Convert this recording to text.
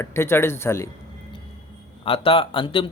48 झाली. आता अंतिम.